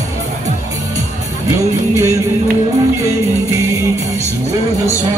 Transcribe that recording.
永远无言的是我的双。